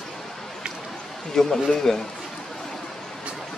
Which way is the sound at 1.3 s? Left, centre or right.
Centre.